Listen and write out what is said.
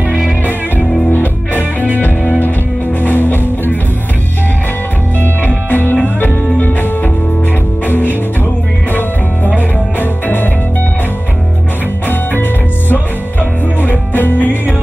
瞳を奪われてそっと触れてみよう。